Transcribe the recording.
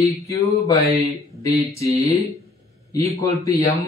Dq by dt equal to m.